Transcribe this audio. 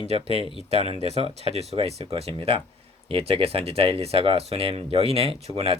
인접해 있다는 데서 찾을 수가 있을 것입니다. 옛적의 선지자 엘리사가 수넴 여인의 죽은 아들.